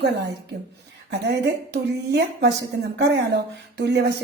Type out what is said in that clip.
ആയിരിക്കും. അതായത് തുല്യ വശത്തിന് നമുക്കറിയാലോ, തുല്യ വശ.